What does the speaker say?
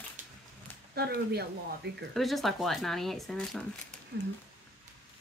Thought it would be a lot bigger. It was just like, what, 98 cents or something? Mm-hmm.